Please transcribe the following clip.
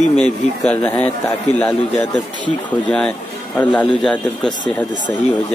में भी कर रहे हैं ताकि लालू यादव ठीक हो जाएं और लालू यादव का सेहत सही हो जाए।